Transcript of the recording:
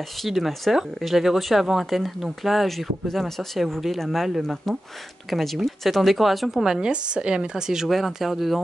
La fille de ma sœur. Je l'avais reçue avant Athènes, donc là je lui ai proposé à ma sœur si elle voulait la malle maintenant. Donc elle m'a dit oui. C'est en décoration pour ma nièce et elle mettra ses jouets à l'intérieur dedans.